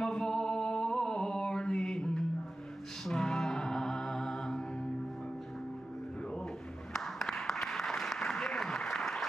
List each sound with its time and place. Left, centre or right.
0.0 s music: centre
6.9 s applause: centre